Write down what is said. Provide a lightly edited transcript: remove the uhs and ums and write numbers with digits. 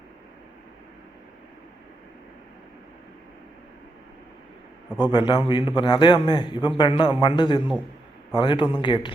അപ്പോൾ ബലരാമൻ വീണ്ടും പറഞ്ഞു, അതേ അമ്മേ, ഇവൻ മണ്ണ് തിന്നു, പറഞ്ഞിട്ടൊന്നും കേട്ടില്ല.